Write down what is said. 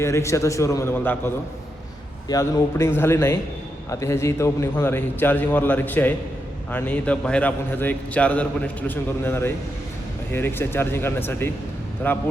हे रिक्षाचं शोरूम आहे, तुम्हाला दाखवतो. हे अजून ओपनिंग झाली नाही. आता ह्याची इथं ओपनिंग होणार आहे. ही चार्जिंगवरला रिक्षा आहे आणि इथं बाहेर आपण ह्याचं एक चार्जर पण इन्स्टॉलेशन करून देणार आहे हे रिक्षा चार्जिंग करण्यासाठी. तर आपण.